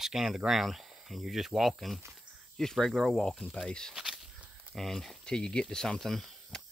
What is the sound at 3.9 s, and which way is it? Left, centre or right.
Walk, centre.